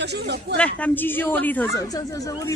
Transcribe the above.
来，咱们继续往里头走，走走走，往里。